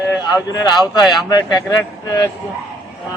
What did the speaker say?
আয়োজনের আওতায় আমরা টেকেরহাট।